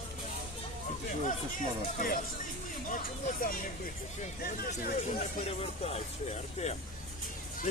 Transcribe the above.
Такого кошмара стало. Чому там не бити, синку? Ну ти ж не перевертай все, Артем.